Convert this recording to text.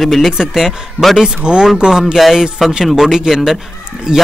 भी लिख सकते हैं, बट इस होल को हम क्या है इस फंक्शन बॉडी के अंदर।